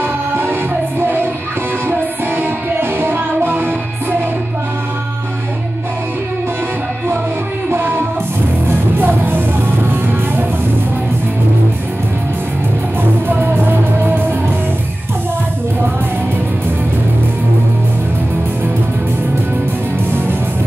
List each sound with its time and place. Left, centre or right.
0.0 s music: right
7.7 s music: right
13.4 s music: right